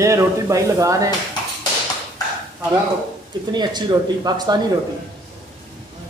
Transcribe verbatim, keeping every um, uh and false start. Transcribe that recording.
ये रोटी भाई लगा रहे हैं, कितनी अच्छी रोटी, पाकिस्तानी रोटी।